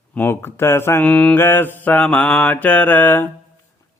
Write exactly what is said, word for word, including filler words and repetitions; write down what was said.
मुक्तसङ्गः समाचर।